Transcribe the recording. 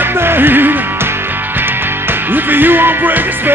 Made. If you won't break the spell.